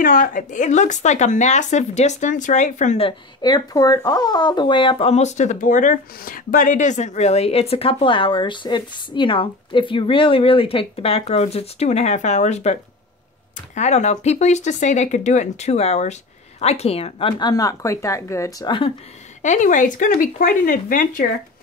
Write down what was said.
It looks like a massive distance, right, from the airport all the way up almost to the border, but it isn't really. It's a couple hours. It's, if you really, really take the back roads, it's 2.5 hours, but I don't know. People used to say they could do it in 2 hours. I can't. I'm not quite that good. So anyway, it's going to be quite an adventure.